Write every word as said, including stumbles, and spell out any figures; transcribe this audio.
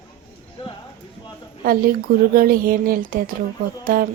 ಅಲ್ಲಿ ಗುರುಗಳು ಏನು ಹೇಳ್ತಾಯಿದ್ರು ಗೊತ್ತಾ?